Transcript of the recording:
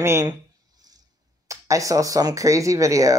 I mean, I saw some crazy video.